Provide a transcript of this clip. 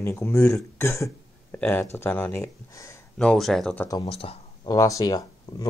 Niin kuin myrkky nousee tuommoista lasia.